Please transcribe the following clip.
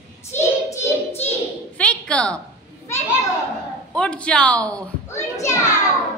Cheep, cheep, cheep. Wake up. Wake up. उठ जाओ। उठ जाओ।